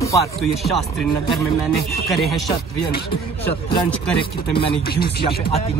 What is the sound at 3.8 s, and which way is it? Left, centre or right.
A man's voice, centre.